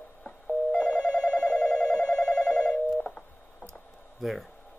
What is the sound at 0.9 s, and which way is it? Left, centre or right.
Telephone bell ringing, centre.